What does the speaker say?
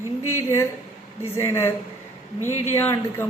Interior designer, media and.